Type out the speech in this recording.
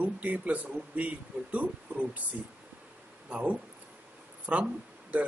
Root A plus root B equal to root C. Now from the